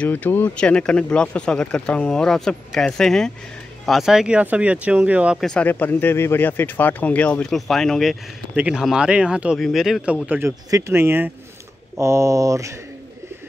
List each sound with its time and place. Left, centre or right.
0.0 s speech: left
0.6 s speech: centre
4.4 s speech: centre
5.6 s speech: left
7.4 s speech: centre
8.5 s speech: centre
9.6 s speech: centre
10.8 s speech: right